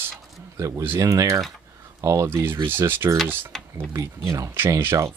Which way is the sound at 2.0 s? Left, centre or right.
Right.